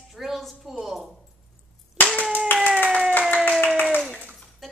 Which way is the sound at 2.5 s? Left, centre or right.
Left.